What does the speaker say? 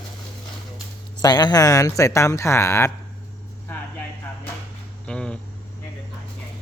ใส่อาหารใส่ตามถาด ถาดใหญ่ถาดเล็ก อืม แน่แต่ถาดใหญ่